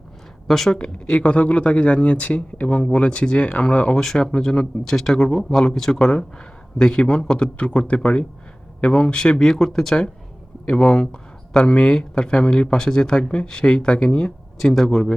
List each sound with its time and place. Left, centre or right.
0.4 s speech: centre
0.8 s speech: left
3.9 s speech: centre
14.6 s speech: centre